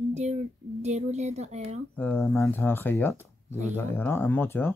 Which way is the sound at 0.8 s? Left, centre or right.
Right.